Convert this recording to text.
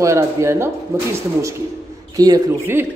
الطويرات ديالنا ما كاينش المشكل، كياكلوا فيه.